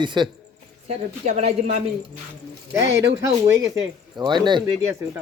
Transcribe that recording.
দিছে। স্যার পিঠা বানাই দি মামি। এই এটা উঠাও, হয়ে গেছে। হয় নাই। রেডি আছে, উঠাও।